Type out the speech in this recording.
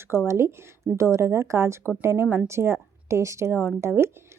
కాల్చుకోవాలి. దోరగా కాల్చుకుంటేనే మంచిగా టేస్టీగా ఉంటుంది.